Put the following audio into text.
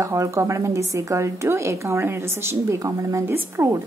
Whole complement is equal to A complement intersection B complement is proved.